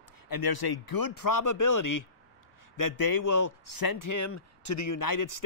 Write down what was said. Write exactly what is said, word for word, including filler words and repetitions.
And there's a good probability that they will send him to the United States.